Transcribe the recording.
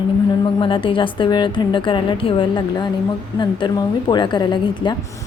आणि म्हणून मग मला ते जास्त वेळ थंड करायला ठेवायला लागलं आणि मग नंतर मग मी पोळ्या करायला घेतल्या.